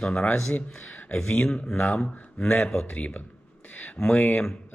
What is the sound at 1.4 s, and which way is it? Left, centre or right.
Speech, centre.